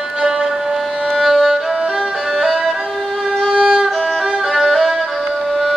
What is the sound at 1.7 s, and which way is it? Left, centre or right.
Violin, right.